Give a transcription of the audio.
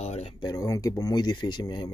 Pero es un equipo muy difícil.